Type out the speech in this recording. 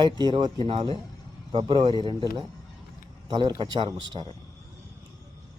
2024 பிப்ரவரி 2 தலைவர் கட்சி ஆரம்பிச்சிட்டாரு.